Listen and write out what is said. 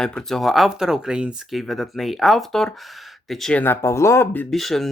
Про цього автора, український видатний автор Тичина Павло. Більше.